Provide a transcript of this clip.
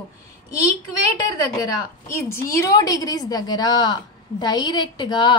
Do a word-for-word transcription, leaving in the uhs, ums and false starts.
Equator దగ్గర ఈ zero degrees దగ్గర డైరెక్ట్గా.